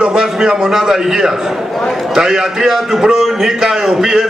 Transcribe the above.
Πρωτοβάθμια Μονάδα Υγείας. Τα ιατρεία του πρώην ΙΚΑ ΕΟΠΥΥ.